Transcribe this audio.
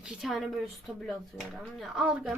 İki tane böyle stabil atıyorum. Yani aldıklarım.